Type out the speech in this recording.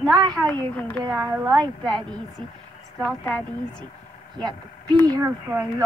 Not how you can get out of life that easy. It's not that easy. You have to be here for a